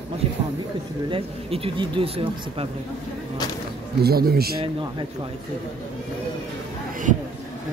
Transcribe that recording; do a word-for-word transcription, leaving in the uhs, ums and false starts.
Moi, j'ai pas envie que tu le laisses. Et tu dis deux heures, c'est pas vrai. Deux heures demi. Mais non, arrête, faut arrêter.